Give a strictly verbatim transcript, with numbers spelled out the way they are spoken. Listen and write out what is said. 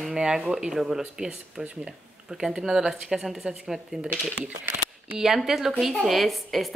Me hago y luego los pies, pues mira, porque han entrenado las chicas antes, así que me tendré que ir. Y antes lo que hice es